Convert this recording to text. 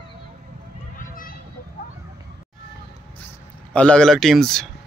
अलग अलग टीम्स।